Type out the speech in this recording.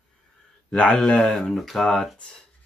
لعل من نكات.